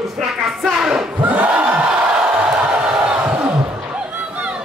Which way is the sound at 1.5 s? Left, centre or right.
Right.